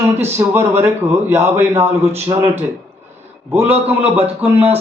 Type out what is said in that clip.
నుండి చివరి వరకు 54 వచనాలు ఉంటాయి. భూలోకంలో బతుకున్న.